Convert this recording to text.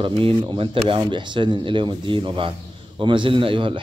المكرمين ومن تبعهم بإحسان إلى يوم الدين، وبعد. وما زلنا أيها.